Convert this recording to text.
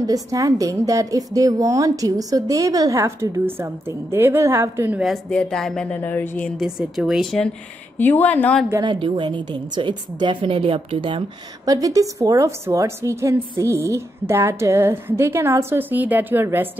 Understanding that if they want you, so they will have to do something. They will have to invest their time and energy in this situation. You are not gonna do anything. So it's definitely up to them. But with this Four of Swords, we can see that they can also see that you are resting.